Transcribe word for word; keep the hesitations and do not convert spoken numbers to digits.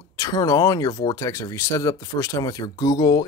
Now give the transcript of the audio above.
Turn on your Vortex, or if you set it up the first time with your Google.